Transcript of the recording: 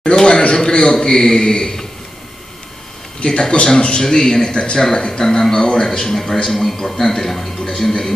Pero bueno, yo creo que estas cosas no sucedían, estas charlas que están dando ahora, que eso me parece muy importante, la manipulación de la